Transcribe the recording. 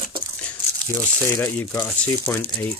You'll see that you've got a 2.8